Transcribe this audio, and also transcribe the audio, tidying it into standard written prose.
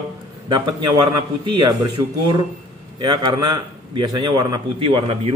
Dapatnya warna putih ya bersyukur ya, karena biasanya warna putih, warna biru.